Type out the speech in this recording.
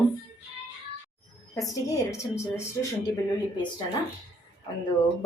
ಫಸ್ಟಿಗೆ 2 ಚಮಚದಷ್ಟು ಶುಂಠಿ ಬೆಳ್ಳುಳ್ಳಿ ಪೇಸ್ಟನ್ನು ಒಂದು.